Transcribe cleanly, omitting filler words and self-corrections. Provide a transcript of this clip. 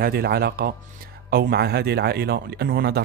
هذه العلاقة أو مع هذه العائلة، لأنه هنا.